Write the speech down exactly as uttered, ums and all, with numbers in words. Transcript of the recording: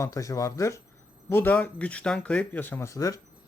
Avantajı vardır. Bu da güçten kayıp yaşamasıdır.